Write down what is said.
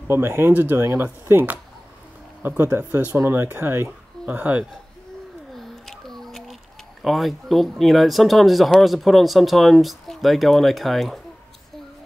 What my hands are doing, and I think I've got that first one on okay, I hope. Well, you know, sometimes these are horrors to put on, sometimes they go on okay.